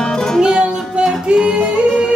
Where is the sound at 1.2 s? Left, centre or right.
Right.